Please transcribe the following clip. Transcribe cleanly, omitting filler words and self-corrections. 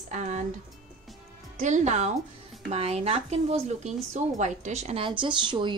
And till now my napkin was looking so whitish, and I'll just show you.